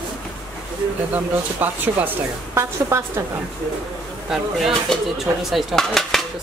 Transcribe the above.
এটার দামটা হচ্ছে 505 টাকা। 505 টাকা। তারপরে এটা যে ছোট সাইজটা হয়, এটা।